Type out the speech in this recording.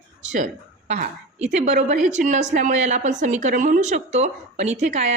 चल. पहा, इथे बरोबर हे चिन्ह असल्यामुळे याला आपण समीकरण म्हणू शकतो, पण इथे काय?